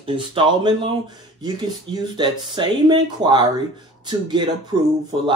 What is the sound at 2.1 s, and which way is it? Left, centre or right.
Speech, centre.